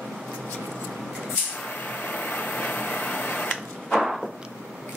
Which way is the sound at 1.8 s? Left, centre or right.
Left.